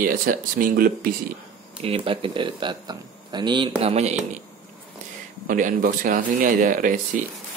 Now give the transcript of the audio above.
Ya, seminggu lebih sih ini paket dari datang. Nah, ini namanya ini. Mau di unboxing langsung, ini ada resi.